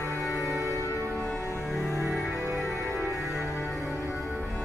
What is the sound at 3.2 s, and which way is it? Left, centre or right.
Music, right.